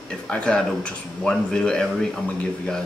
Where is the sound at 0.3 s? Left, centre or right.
Centre.